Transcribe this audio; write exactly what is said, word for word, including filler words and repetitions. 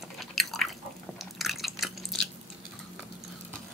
(no speech)